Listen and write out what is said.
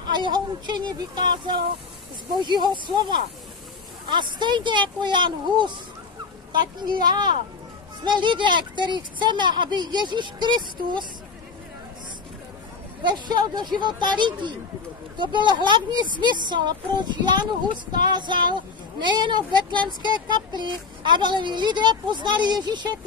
A jeho učení vycházelo z Božího slova. A stejně jako Jan Hus, tak i já jsme lidé, kteří chceme, aby Ježíš Kristus vešel do života lidí. To byl hlavní smysl, proč Jan Hus kázal nejenom v betlémské kapli, ale lidé poznali Ježíše.